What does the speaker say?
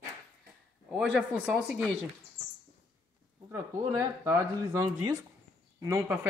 Hoje a função é o seguinte: o trator, né, tá deslizando o disco, não tá